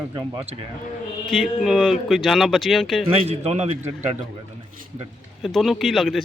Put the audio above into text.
کیوں بعد چ گئے آ۔ کی کوئی جاناں بچیاں کہ؟ نہیں جی، دوناں دی ڈیڈ ہو گیا، دونے dead۔ ایہہ دونوں کی لگدے؟